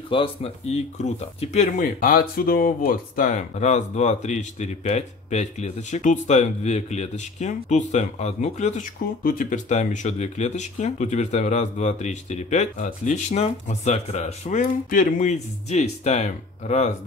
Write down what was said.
Классно и круто. Теперь мы отсюда вот ставим раз, два, три, четыре, пять. 5 клеточек. Тут ставим 2 клеточки. Тут ставим одну клеточку. Тут теперь ставим еще 2 клеточки. Тут теперь ставим раз, два, три, четыре, пять. Отлично. Закрашиваем. Теперь мы здесь ставим раз,